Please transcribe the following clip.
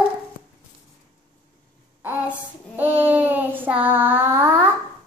S A.